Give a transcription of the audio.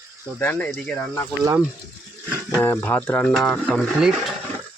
তো দেন এদিকে রান্না করলাম, ভাত রান্না কমপ্লিট।